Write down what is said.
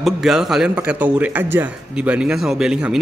Begal kalian pakai Toure aja dibandingkan sama Bellingham. Ini.